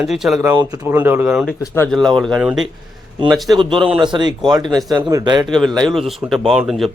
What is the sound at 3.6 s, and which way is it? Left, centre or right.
Speech, right.